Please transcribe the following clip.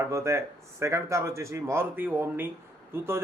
పోతే second car వచ్చేసి Maruti omni. 2000.